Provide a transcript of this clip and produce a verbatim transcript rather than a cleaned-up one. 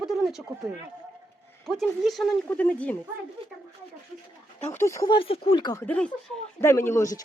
Подаруночок купила. Потім з'їш, воно нікуди не дінеться. Дивись, там хай щось. Там хтось сховався в кульках. Дивись. Дай мені ложечку.